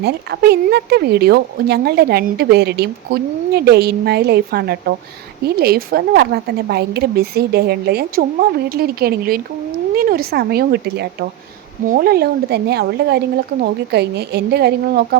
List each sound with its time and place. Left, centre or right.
0.0 s speech: right